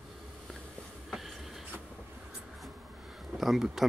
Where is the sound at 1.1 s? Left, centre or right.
Centre.